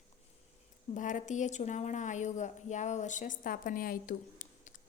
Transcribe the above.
ಭಾರತೀಯ ಚುನಾವಣಾ ಆಯೋಗ ಯಾವ ವರ್ಷ ಸ್ಥಾಪನೆ ಆಯಿತು?